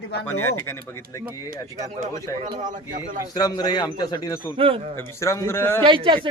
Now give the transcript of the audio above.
आपण या ठिकाणी बघितलं की या ठिकाणी रोष आहे की विश्रामगृह हे आमच्यासाठी नसून विश्रामगृह त्याच्यासाठी.